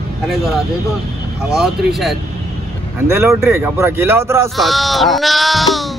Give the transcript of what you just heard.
अरे जरा देखो, हवा उतरी शायद। अंधे लौट रही है क्या? पूरा गीला उतरा उस्ताद।